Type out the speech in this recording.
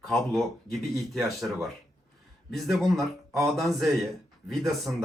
Kablo gibi ihtiyaçları var. Bizde bunlar A'dan Z'ye vidasından